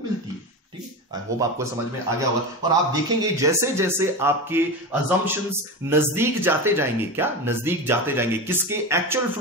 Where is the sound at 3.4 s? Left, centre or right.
Centre.